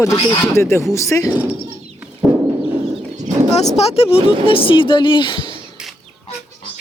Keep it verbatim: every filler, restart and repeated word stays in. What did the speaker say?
Ходити туди, де гуси. А спати будуть на сідалі.